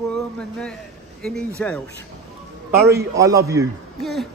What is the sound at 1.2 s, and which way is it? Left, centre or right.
Speech, centre.